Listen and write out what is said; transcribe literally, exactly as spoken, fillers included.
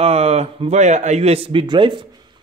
uh, via a U S B drive.